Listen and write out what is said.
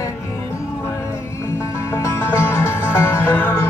(no speech)